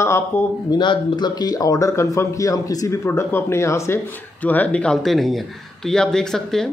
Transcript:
आपको बिना मतलब कि ऑर्डर कंफर्म किए हम किसी भी प्रोडक्ट को अपने यहाँ से जो है निकालते नहीं हैं। तो ये आप देख सकते हैं।